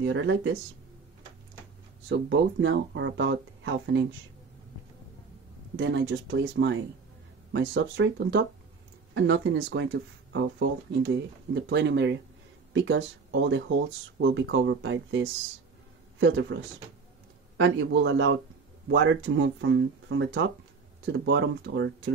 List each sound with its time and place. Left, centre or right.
0.0 s speech: right
2.0 s speech: right
5.8 s speech: right
17.6 s speech: right